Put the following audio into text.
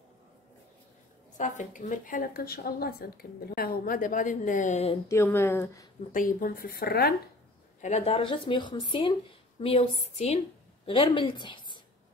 صافي نكمل بحال هكا ان شاء الله تنكمل. ها هما دابا غادي نديهم نطيبهم في الفران على درجه 150 160 غير من التحت.